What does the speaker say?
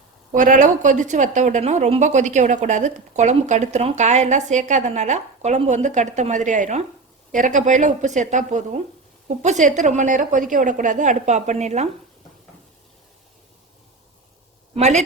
ஓரளவு கொதித்து வற்ற விடணும். ரொம்ப கொதிக்க விடக்கூடாது, குழம்பு கடுத்துரும். காயெல்லாம் சேர்க்காதனால குழம்பு வந்து கடுத்த மாதிரி ஆயிரும். இறக்க பையில உப்பு சேர்த்தா போதும். உப்பு சேர்த்து ரொம்ப நேரம் கொதிக்க விடக்கூடாது. அடுப்பு ஆஃப் பண்ணிடலாம். மல்லி.